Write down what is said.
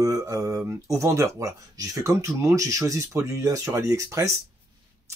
au vendeur. Voilà, j'ai fait comme tout le monde, j'ai choisi ce produit-là sur AliExpress.